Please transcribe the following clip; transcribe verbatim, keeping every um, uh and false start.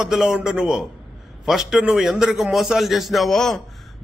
ఉండు నువ్వు. ఫస్ట్ నువ్వు ఎందరికి మోసాలు చేసినావో.